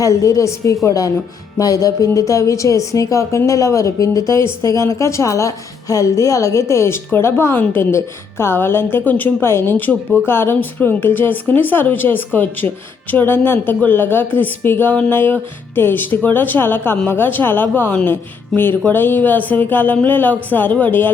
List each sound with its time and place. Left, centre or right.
0.0 s a woman's voice: left